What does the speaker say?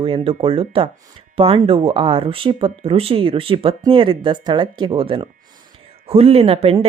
ಎಂದುಕೊಳ್ಳುತ್ತಾ ಪಾಂಡುವು ಆ ಋಷಿ ಪತ್ನಿಯರಿದ್ದ ಸ್ಥಳಕ್ಕೆ ಹೋದನು. ಹುಲ್ಲಿನ ಪೆಂಡೆ.